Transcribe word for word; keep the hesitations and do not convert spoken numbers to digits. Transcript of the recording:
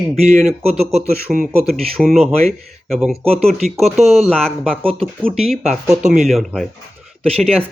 বিলিয়নে কত কত শূন্য, কতটি শূন্য হয় এবং কতটি কত লাখ বা কত কোটি বা কত মিলিয়ন হয়, তো সেটি আজকে।